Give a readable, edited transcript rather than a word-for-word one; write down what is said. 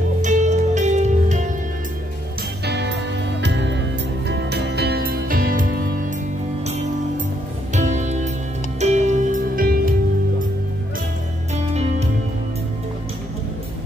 (no speech)